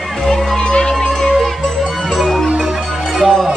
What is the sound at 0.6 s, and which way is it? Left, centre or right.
Music, left.